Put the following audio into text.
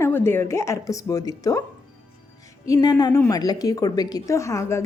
ನಾವು ದೇವ್ರಿಗೆ ಅರ್ಪಿಸ್ಬೋದಿತ್ತು. ಇನ್ನು ನಾನು ಮಡ್ಲಕ್ಕಿ ಕೊಡಬೇಕಿತ್ತು, ಹಾಗಾಗಿ.